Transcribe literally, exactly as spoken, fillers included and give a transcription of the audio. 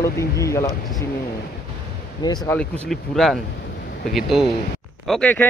Tinggi kalau di sini. Ini sekaligus liburan begitu. Oke, geng.